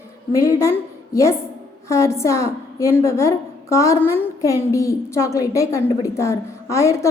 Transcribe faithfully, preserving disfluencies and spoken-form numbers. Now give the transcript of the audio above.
Milton S Harsha என்பவர் common candy சாக்லேட்டை கண்டுபிடித்தார். ஆயிரத்தி.